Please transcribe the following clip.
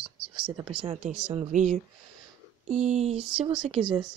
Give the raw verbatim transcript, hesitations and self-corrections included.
Se você tá prestando atenção no vídeo. E se você quiser.